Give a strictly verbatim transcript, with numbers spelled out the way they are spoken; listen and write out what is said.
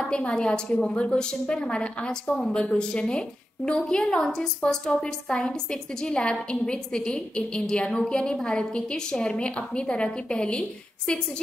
आते हैं हमारे आज के होमवर्क क्वेश्चन पर। हमारा आज का होमवर्क क्वेश्चन है, Nokia launches first of its kind six G lab in which city in India. Nokia ने भारत के किस शहर में अपनी तरह की पहली सिक्स जी।